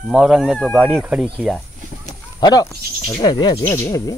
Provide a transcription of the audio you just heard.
मोरंग में तो गाड़ी खड़ी किया है। हटो। अरे अरे अरे अरे अरे।